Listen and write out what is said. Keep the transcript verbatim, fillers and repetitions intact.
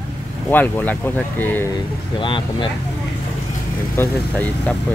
O algo, la cosa que se van a comer. Entonces ahí está pues.